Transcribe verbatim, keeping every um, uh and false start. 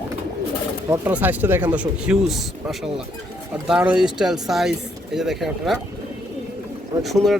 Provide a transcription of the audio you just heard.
নটটার সাইজটা দেখেন দর্শক, হিউজ মাশাআল্লাহ। আর দাঁড়ানো স্টাইল, সাইজ, এই যে দেখেন আপনারা, অনেক সুন্দর।